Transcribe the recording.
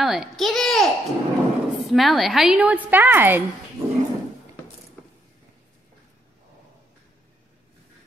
It. Get it! Smell it. How do you know it's bad?